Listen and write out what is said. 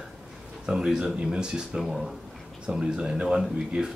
Some reason, immune system or some reason, and that one we give.